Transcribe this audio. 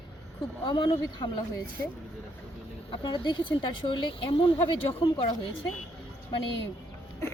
খুব অমানবিক হামলা হয়েছে। আপনারা দেখেছেন তার শরীরে এমনভাবে জখম করা হয়েছে, মানে।